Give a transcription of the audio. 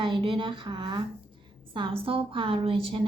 ด้วยนะคะ สาวโซ่พารวย Channel.